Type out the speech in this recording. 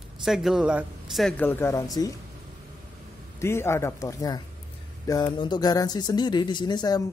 Segel garansi di adaptornya. Dan untuk garansi sendiri di sini saya